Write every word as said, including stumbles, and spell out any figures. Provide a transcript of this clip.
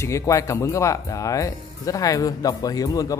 Chỉnh cái quay cảm ứng các bạn. Đấy, rất hay luôn, độc và hiếm luôn các bạn.